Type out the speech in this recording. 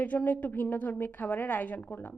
এর জন্য একটু ভিন্নধর্মী খাবারের আয়োজন করলাম।